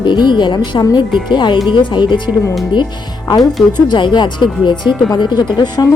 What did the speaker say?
বেরিয়ে গেলাম সামনের দিকে, আর এদিকে সাইডে ছিল মন্দির। আরও প্রচুর জায়গায় আজকে ঘুরেছি, তোমাদেরকে যতটা সম্ভব।